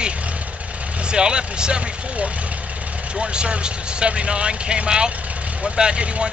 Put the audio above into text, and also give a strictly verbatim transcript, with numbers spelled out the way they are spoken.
Let's see, I left in seventy-four, joined the service to seventy-nine, came out, went back eighty-one.